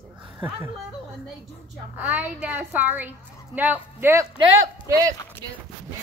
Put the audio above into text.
I'm little and they do jump. I know, sorry. No, nope, nope, nope, nope.